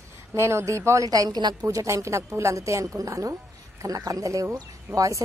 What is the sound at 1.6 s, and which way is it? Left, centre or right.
A woman's voice, right.